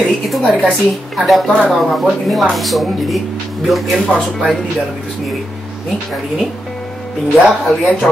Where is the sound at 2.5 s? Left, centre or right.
Centre.